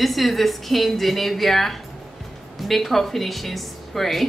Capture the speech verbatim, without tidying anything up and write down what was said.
This is the Skindinavia makeup finishing spray.